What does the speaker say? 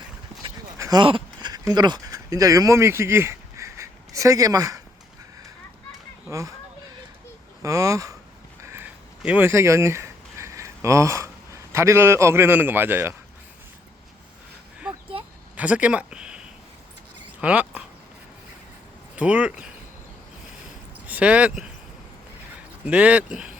아, 힘들어. 이제 윗몸 일으키기 세 개만. 잇몸이 세 개, 언니. 다리를, 그래 놓는 거 맞아요. 몇 개? 다섯 개만. 하나, 둘, 셋, 넷.